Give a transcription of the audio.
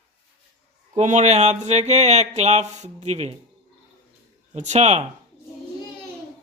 কোমরে হাত রেখে এক লাফ দিবে, বুঝছ?